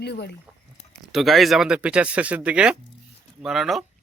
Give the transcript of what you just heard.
তো গাইজ, আমাদের পিঠার শেষের দিকে বানানো।